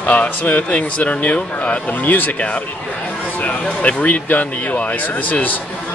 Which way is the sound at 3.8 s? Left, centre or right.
Left.